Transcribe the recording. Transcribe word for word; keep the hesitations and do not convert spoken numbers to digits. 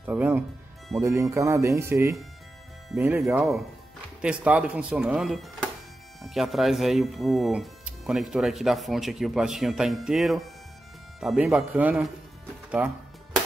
Tá vendo? Modelinho canadense aí, bem legal, ó. Testado e funcionando. Aqui atrás aí o, o conector aqui da fonte aqui, o plastiquinho tá inteiro. Tá bem bacana, tá?